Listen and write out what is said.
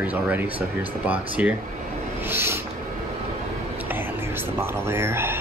Already, so here's the box here. And there's the bottle there.